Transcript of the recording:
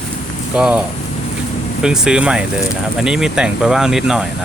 ก็ เพิ่งซื้อใหม่เลยนะครับ อันนี้มีแต่งไปบ้างนิดหน่อยนะ